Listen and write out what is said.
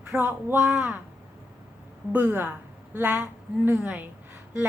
เพราะว่า เบื่อและเหนื่อย